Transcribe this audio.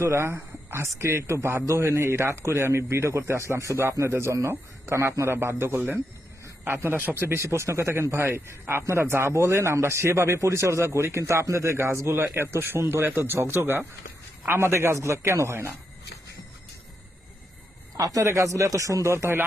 বন্ধুরা, আজকে একটু বাধ্য হয়ে এই রাত করে আমি ভিডিও করতে আসলাম শুধু আপনাদের জন্য, কারণ আপনারা বাধ্য করলেন। আপনারা সবচেয়ে বেশি প্রশ্ন করে থাকেন, ভাই আপনারা যা বলেন আমরা সেভাবে পরিচর্যা করি, কিন্তু আপনাদের গাছগুলো এত সুন্দর, এত ঝকঝকা, আমাদের গাছগুলো কেন হয় না? আপনাদের গাছগুলো এত সুন্দর, তাহলে।